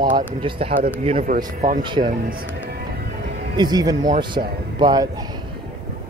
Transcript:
Plot and just how the universe functions is even more so. But